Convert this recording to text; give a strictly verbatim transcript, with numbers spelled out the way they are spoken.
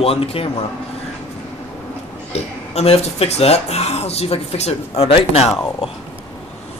On the camera. I may have to fix that. Let's see if I can fix it right now.